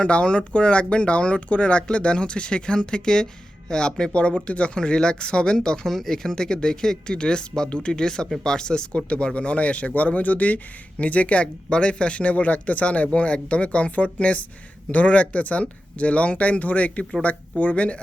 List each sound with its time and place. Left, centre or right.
0.0 s speech: left